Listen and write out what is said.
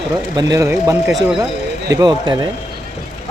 ಬಂದಿರೋದು. ಬಂದು ಕಸಿ ಇವಾಗ ಡಿಪೋ ಹೋಗ್ತಾ ಇದೆ.